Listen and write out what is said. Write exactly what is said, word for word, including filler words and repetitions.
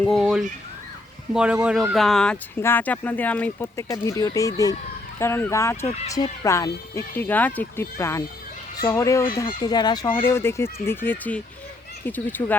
জঙ্গল, বড় বড় গাছ। গাছ আপনাদের আমি প্রত্যেকটা ভিডিওতেই দিই, কারণ গাছ হচ্ছে প্রাণ, একটি গাছ একটি প্রাণ। শহরেও থাকে যারা, শহরেও দেখে দেখিয়েছি কিছু কিছু গাছ।